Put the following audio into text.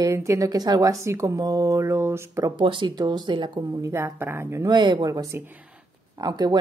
Entiendo que es algo así como los propósitos de la comunidad para Año Nuevo, algo así. Aunque bueno.